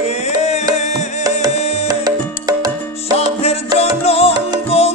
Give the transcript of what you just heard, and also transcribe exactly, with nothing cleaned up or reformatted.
সাধের জনম।